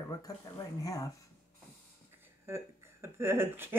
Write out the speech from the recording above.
We'll cut that right in half. Cut that.